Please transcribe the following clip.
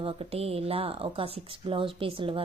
ఒకటి, ఇలా ఒక 6 బ్లౌజ్ పీసుల.